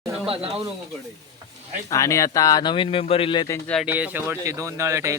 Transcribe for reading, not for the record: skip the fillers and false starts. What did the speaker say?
आणि आता नवीन मेंबर इले, त्यांच्यासाठी हे शेवटचे दोन नळे ठेवले.